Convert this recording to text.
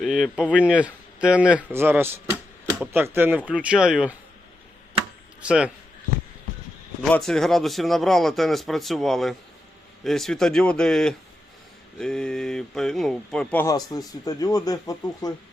І повинні тени зараз. Отак тени включаю. Все. 20 градусів набрало, тени спрацювали. Світодіоди, ну, погасли світодіоди, потухли.